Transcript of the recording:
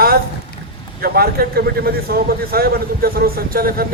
आज या मार्केट कमिटीमध्ये सभापती साहेब आणि तुमच्या सर्व संचालकांनी.